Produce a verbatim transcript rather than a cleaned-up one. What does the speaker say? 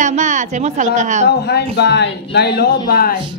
Ma chemo sal kaham. Tau hain bai lailo bai.